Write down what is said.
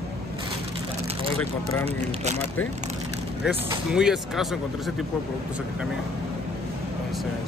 Vamos a encontrar mi tomate. Es muy escaso encontrar ese tipo de productos aquí también. Entonces,